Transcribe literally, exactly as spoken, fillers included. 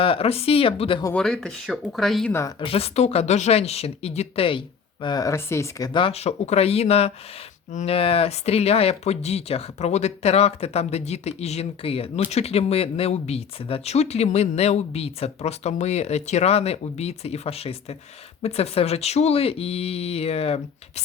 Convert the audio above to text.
Росія буде говорити, що Україна жорстока до жінок і дітей е, російських, да? Що Україна м, е, стріляє по дітях, проводить теракти там, де діти і жінки. Ну, чуть ли ми не убийцы, да? Чуть ли ми не убийцы, просто ми е, тирани, убийцы і фашисти. Ми це все вже чули і е,